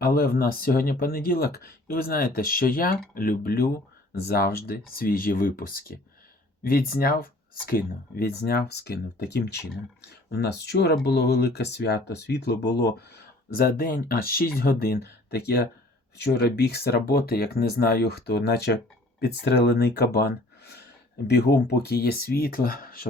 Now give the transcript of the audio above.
Але в нас сьогодні понеділок, і ви знаєте, що я люблю завжди свіжі випуски. Відзняв, скинув, відзняв, скинув. Таким чином. У нас вчора було велике свято, світло було за день аж 6 годин. Так я вчора біг з роботи, як не знаю хто, наче підстрелений кабан. Бігом, поки є світло, щоб